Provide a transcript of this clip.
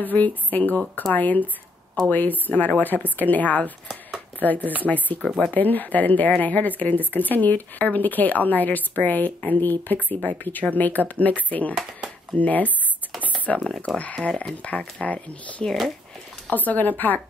Every single client, always, no matter what type of skin they have. I feel like this is my secret weapon. That in there, and I heard it's getting discontinued. Urban Decay All Nighter Spray and the Pixi by Petra Makeup Mixing Mist. So I'm gonna go ahead and pack that in here. Also gonna pack